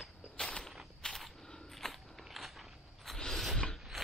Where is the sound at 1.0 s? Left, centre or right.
Centre.